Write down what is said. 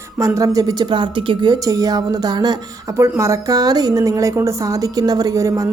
മന്ത്രം ജപിച്ച് പ്രാർത്ഥിക്കുകയോ ചെയ്യാവുന്നതാണ്. അപ്പോൾ മറക്കാതെ ഇന്ന് നിങ്ങളെക്കൊണ്ട് സാധിക്കുന്നവർ ഈ ഒരു